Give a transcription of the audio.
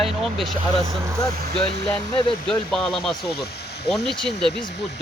Ayın 15'i arasında döllenme ve döl bağlaması olur. Onun için de biz bu